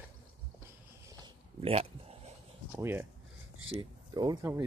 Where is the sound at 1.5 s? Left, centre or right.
Right.